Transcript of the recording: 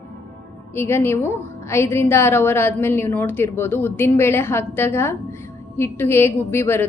ಈಗ ನೀವು 5ರಿಂದ 6 ಅವರ್ ಆದಮೇಲೆ ನೀವು ನೋಡ್ತಿರ್ಬೋದು, ಉದ್ದಿನಬೇಳೆ ಹಾಕಿದಾಗ ಹಿಟ್ಟು ಹೇಗೆ ಉಬ್ಬಿ ಬರುತ್ತೆ.